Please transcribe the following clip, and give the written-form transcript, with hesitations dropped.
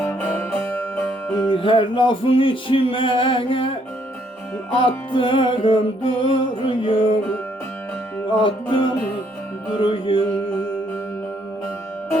Her lafın içime attım duruyor, attım duruyor.